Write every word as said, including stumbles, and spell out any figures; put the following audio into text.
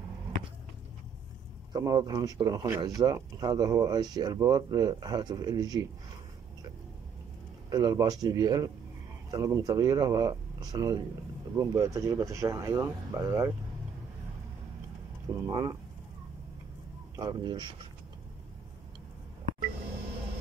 كما وضحنا مسبقا أخواني الأعزاء، هذا هو آي سي ال power لهاتف إل جي إل أربعة وستين بي إل. سنقوم بتغييره وسنقوم بتجربة الشحن أيضا بعد ذلك. كونوا معنا. على جزيل الشكر.